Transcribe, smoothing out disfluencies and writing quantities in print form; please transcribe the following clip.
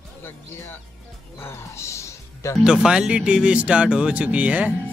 लग गया, बस। तो finally TV start हो चुकी है।